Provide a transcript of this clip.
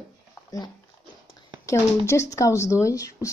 Não. Que é o Just Cause 2, o